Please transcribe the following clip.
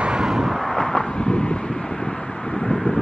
(no speech)